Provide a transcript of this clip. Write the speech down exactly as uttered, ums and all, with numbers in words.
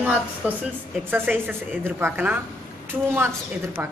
Marks questions exercises எதிர்பார்க்கலாம், two marks எதிர்பார்க்கலாம்.